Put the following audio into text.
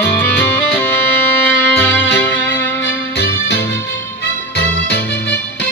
(no speech)